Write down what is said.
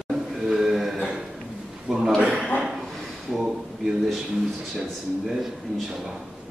Bunları bu birleşimimiz içerisinde inşallah.